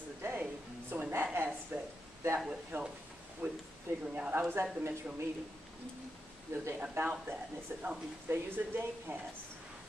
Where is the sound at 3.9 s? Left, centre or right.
Right.